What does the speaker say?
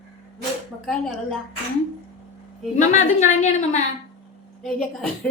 വെക്കാനല്ല. മമ്മ, അത് നിങ്ങൾ തന്നെയാണ് മമ്മ.